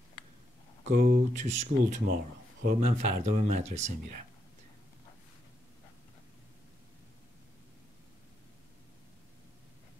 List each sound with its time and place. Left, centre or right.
0.8 s speech: right